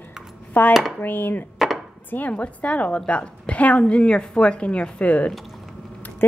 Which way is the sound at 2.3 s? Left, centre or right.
Left.